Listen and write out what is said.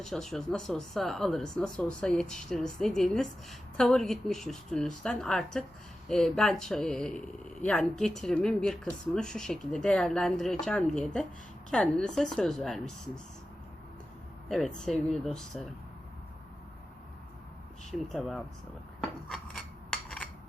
Çalışıyoruz, nasıl olsa alırız, nasıl olsa yetiştiririz dediğiniz tavır gitmiş üstünüzden. Artık ben yani getirimin bir kısmını şu şekilde değerlendireceğim diye de kendinize söz vermişsiniz. Evet sevgili dostlarım. Şimdi tabağımıza bakalım.